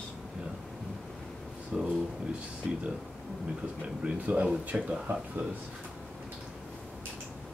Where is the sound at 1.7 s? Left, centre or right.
Centre.